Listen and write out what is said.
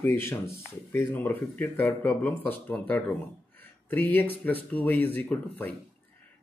Equations, page number 50, third problem, first one, third Roman. 3x plus 2y is equal to 5.